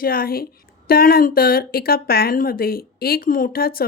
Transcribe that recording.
आहे. त्यानंतर एका पॅनमध्ये एक मोठा